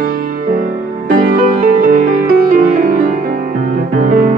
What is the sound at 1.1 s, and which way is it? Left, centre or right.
Music, right.